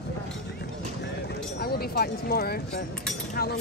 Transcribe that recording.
I will be fighting tomorrow, but how long?